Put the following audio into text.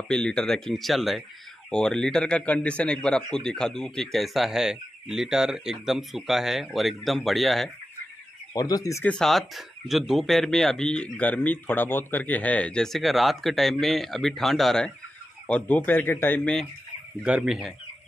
पे litre ranking चल रहा है और लीटर का कंडीशन एक बार आपको दिखा दूँ कि कैसा है। लीटर एकदम सूखा है और एकदम बढ़िया है। और दोस्त इसके साथ जो दोपहर में अभी गर्मी थोड़ा बहुत करके है, जैसे कि रात के टाइम में अभी ठंड आ रहा है और दोपहर के टाइम में गर्मी है।